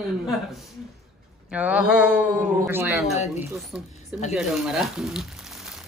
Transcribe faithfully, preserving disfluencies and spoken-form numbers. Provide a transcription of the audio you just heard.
Oh. སེམས ཅན ར།